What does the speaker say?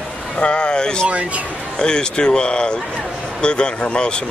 Orange. I used to live in Hermosa.